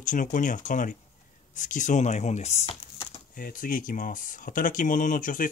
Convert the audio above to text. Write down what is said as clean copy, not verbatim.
うちの子にはかなり好きそうな絵本です。次いきます。働き者の除雪。